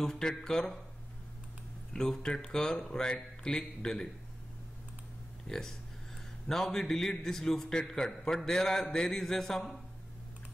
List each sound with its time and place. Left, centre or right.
0.0 s a man's voice: centre
2.0 s a man's voice: centre
5.5 s a man's voice: centre